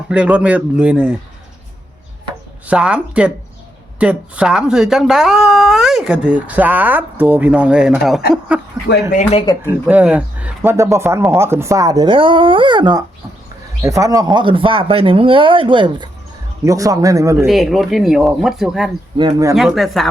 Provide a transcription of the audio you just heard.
เลขรถแม่หลุยนี่ 3773 ซื้อจังได้ก็ถืกสามตัวพี่น้องเอ้ยนะครับ ไว้แบงได้ก็ถือ เออ มันจะบ่ฝันว่าเหาะขึ้นฟ้าเด้อเนาะ ไอ้ฝันว่าเหาะขึ้นฟ้าไปนี่มึงเอ้ย ด้วย ยกซ่องแน่นี่มาเลย เลขรถอยู่นี่ออกหมดสุคัน แม่นๆ ยังแต่